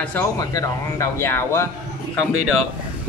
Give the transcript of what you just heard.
Số mà cái đoạn đầu vào á không đi được.